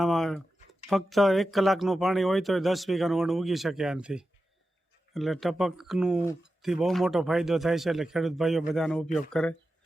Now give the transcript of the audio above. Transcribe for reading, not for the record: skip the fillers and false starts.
આમાં ફક્ત 1 કલાકનું પાણી હોય તો 10 વીઘાનું વણ ઉગી શકે આનાથી. એટલે ટપકનુંથી બહુ મોટો ફાયદો થાય છે, એટલે ખેડૂત ભાઈઓ બધાનો ઉપયોગ કરે.